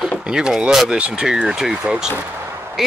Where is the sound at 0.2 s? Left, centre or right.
Centre.